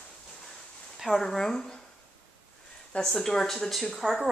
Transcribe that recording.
Powder room. That's the door to the two-car